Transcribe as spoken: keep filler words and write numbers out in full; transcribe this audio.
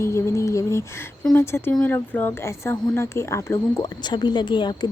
ये भी नहीं, ये भी नहीं। फिर मैं चाहती हूँ मेरा व्लॉग ऐसा होना कि आप लोगों को अच्छा भी लगे, आपके।